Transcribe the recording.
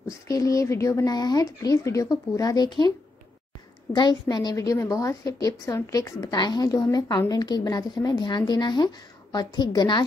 उसके लिए वीडियो बनाया है, तो प्लीज़ वीडियो को पूरा देखें। गाइस, मैंने वीडियो में बहुत से टिप्स और ट्रिक्स बताए हैं जो हमें फाउंडेंट केक बनाते समय ध्यान देना है और थिक गनाश।